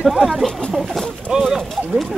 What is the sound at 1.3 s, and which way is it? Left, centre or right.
Speech, right.